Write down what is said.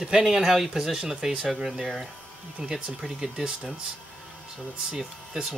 Depending on how you position the facehugger in there, you can get some pretty good distance. So let's see if this